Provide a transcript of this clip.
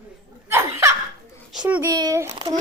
Şimdi.